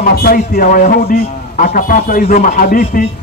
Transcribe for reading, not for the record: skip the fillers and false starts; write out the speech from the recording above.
Masaiti ya Wayahudi akapata hizo mahadithi.